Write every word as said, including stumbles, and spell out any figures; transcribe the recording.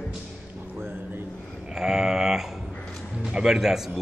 Ah, habari za asubuhi.